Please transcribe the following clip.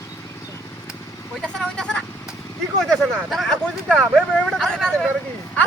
হইতাছে না, হইতাছে না। কি কইতাছে না? আর কই দিতাম? এ বেটা, কি?